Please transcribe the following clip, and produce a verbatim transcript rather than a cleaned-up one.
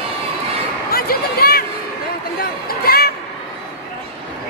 Maju tendang. Tendang, tendang.